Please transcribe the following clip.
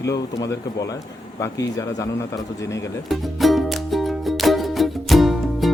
তোমাদেরকে বলার, বাকি যারা জানো না তারা তো জেনে গেলে।